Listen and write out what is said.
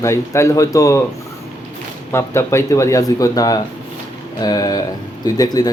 নাই, তাইলে হয়তো মাপটা পাইতে পারি। আজকে কয় না, তুই দেখলি না।